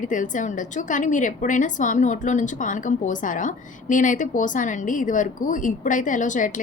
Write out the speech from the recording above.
తెలిసే ఉండొచ్చు. కానీ మీరు ఎప్పుడైనా స్వామి నోట్లో నుంచి పానకం పోసారా? నేనైతే పోసానండి ఇదివరకు. ఇప్పుడైతే అలో చేయట్లేదు.